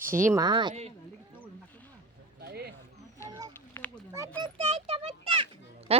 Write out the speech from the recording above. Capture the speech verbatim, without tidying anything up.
She my.